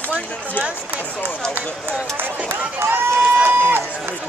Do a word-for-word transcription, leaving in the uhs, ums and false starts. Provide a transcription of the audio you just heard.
Ones at the last game we saw, they were.